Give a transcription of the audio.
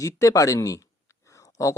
জিততে পারেননি।